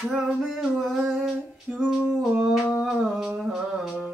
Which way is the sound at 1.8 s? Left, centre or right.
Centre.